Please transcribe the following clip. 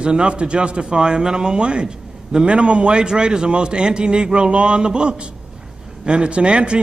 Enough to justify a minimum wage. The minimum wage rate is the most anti-Negro law on the books. And it's an anti.